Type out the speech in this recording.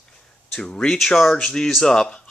To recharge these up,